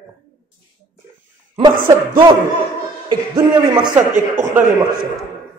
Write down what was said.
मकसद दो है, एक दुनियावी मकसद, एक उखरवी मकसद।